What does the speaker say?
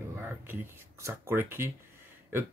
Lá, aqui, essa cor aqui. Eu